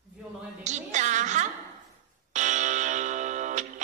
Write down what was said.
Violão é bem conhecido, Guitarra. né?